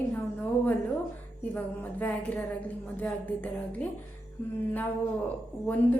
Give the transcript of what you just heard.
ನಾವು ನೋವಲ್ಲೂ ಇವಾಗ ಮದುವೆ ಆಗಿರೋರಾಗಲಿ, ಮದುವೆ ಆಗದಿದ್ದರಾಗಲಿ, ನಾವು ಒಂದು.